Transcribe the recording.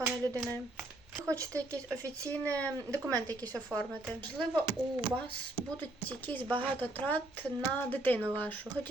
Людиною. Ви хочете якісь офіційні документи якісь оформити. Можливо, у вас будуть якісь багато трат на дитину вашу.